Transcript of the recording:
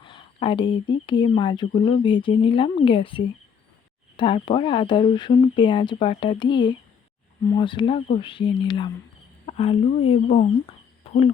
আর এদিকে মাছগুলো ভেজে নিলাম গ্যাসে। তারপর আদা রসুন পেঁয়াজ বাটা দিয়ে মশলা কষিয়ে নিলাম। আলু এবং ফুল।